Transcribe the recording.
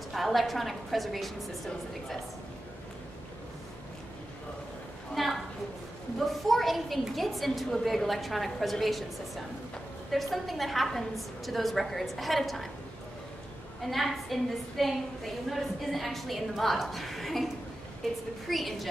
electronic preservation systems that exist. Now, before anything gets into a big electronic preservation system, there's something that happens to those records ahead of time. And that's in this thing that you'll notice isn't actually in the model, right? It's the pre-ingest.